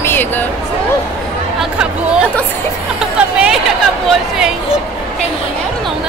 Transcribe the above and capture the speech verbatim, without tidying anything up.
Amiga, acabou. Eu tô sem... Eu também acabou, gente. Quer ir no banheiro não, né?